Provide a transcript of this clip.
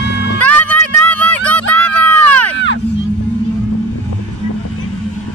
Dawaj, dawaj go, dawaj!